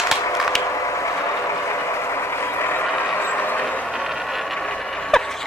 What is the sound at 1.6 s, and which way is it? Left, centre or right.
Vehicle, left.